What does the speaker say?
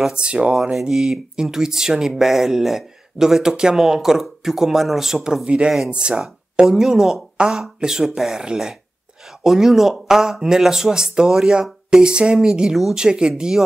Consolazione, di intuizioni belle, dove tocchiamo ancora più con mano la sua provvidenza. Ognuno ha le sue perle, ognuno ha nella sua storia dei semi di luce che Dio